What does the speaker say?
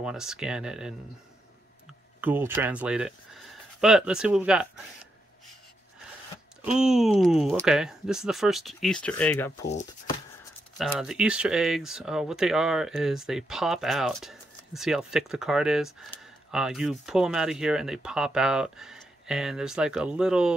Want to scan it and Google Translate it. But let's see what we got. Ooh, okay. This is the first Easter egg I pulled. The Easter eggs, what they are is they pop out. You can see how thick the card is. You pull them out of here and they pop out. And there's like a little